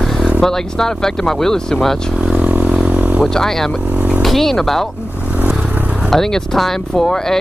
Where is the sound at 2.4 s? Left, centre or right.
Right.